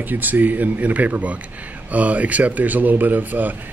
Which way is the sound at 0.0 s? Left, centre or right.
Right.